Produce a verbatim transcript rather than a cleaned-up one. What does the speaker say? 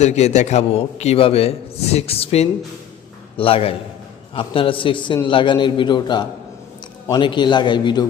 আপনাদেরকে দেখাবো কিভাবে সিক্স পিন লাগাই। আপনারা সিক্স পিন লাগানোর ভিডিওটা অনেকেই লাগায় ভিডিও।